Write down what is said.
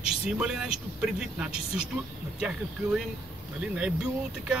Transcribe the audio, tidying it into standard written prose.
Че са имали нещо предвид, значи също на тях акъла им, нали, не е било така.